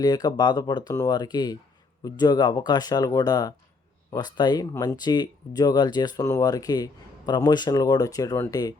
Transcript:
లేక బాధపడుతున్న వారికి ఉద్యోగ అవకాశాలు కూడా వస్తాయి. మంచి ఉద్యోగాలు చేస్తున్న వారికి ప్రమోషన్లు కూడా వచ్చేటువంటి.